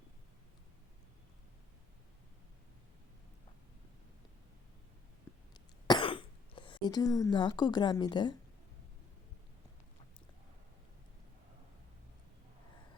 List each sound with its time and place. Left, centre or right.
5.9 s speech: centre